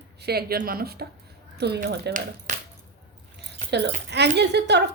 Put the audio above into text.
সে একজন মানুষটা তুমিও হতে পারো। চলো, অ্যাঞ্জেলসের তরফ।